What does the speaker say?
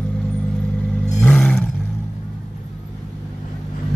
(no speech)